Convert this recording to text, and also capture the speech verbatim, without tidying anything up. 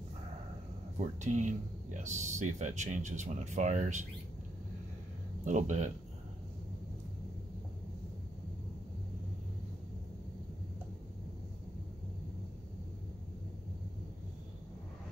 fourteen. Yes, see if that changes when it fires. A little bit.